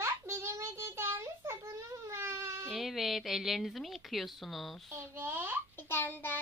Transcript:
Bak benim bir tane sabunum var. Evet, ellerinizi mi yıkıyorsunuz? Evet. Bir tane daha.